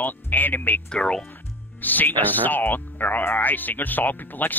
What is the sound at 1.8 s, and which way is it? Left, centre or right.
Speech, left.